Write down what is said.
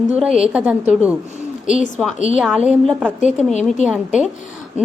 సింధూర ఏకదంతుడు. ఈ ఆలయంలో ప్రత్యేకం ఏమిటి అంటే.